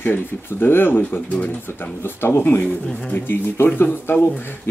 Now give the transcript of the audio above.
И в ЦДЛ, и, как говорится, там и за столом, и, так сказать, и не только за столом.